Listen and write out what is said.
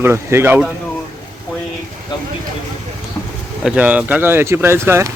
हे गावठी. तांदूळ, पोहे, गावठी पोहे. अच्छा काका, याची प्राईस काय?